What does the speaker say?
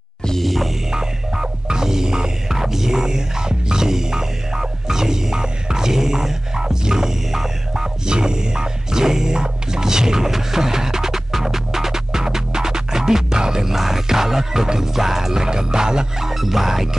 Yeah. I be popping my collar, looking fly like a baller. Why?